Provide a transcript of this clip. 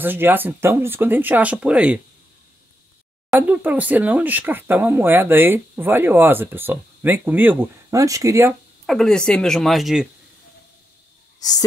Essas de aço, então, de vez em quando a gente acha por aí. Cuidado para você não descartar uma moeda aí valiosa, pessoal. Vem comigo. Antes queria agradecer mesmo mais de